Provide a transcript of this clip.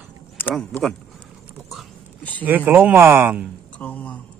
Terang, bukan. Bukan. Kelomang. Kelomang.